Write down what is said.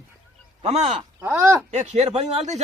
કમા. હા. એક શેર ફળિયું હાલતી.